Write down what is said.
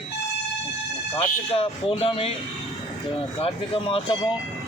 కార్తీక పౌర్ణమి, కార్తీక మాసము.